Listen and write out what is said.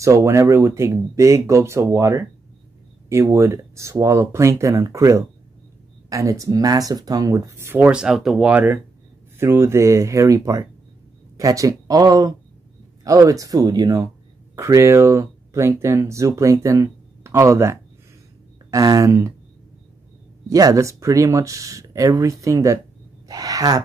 So whenever it would take big gulps of water, it would swallow plankton and krill, and its massive tongue would force out the water through the hairy part, catching all of its food, you know, krill, plankton, zooplankton, all of that. And yeah, that's pretty much everything that happened.